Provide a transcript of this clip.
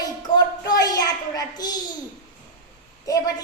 કોટોઈ આતો નથી. તે પછી.